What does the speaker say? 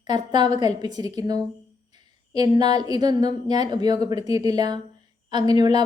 കർത്താവ് കൽപ്പിച്ചിരിക്കുന്നു. എന്നാൽ ഇതൊന്നും ഞാൻ ഉപയോഗപ്പെടുത്തിയിട്ടില്ല. അങ്ങനെയുള്ള.